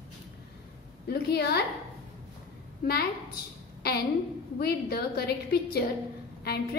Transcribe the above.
Look here. Match N with the correct picture and